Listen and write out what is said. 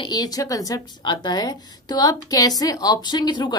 As का concept आता है तो आप कैसे ऑप्शन के थ्रू कर।